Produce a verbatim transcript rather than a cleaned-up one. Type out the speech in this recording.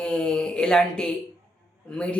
ఎలాంటి మీడియా.